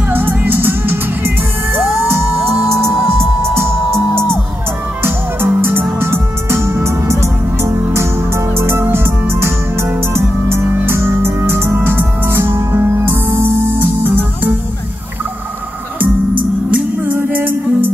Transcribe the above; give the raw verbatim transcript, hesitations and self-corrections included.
Những mưa đêm.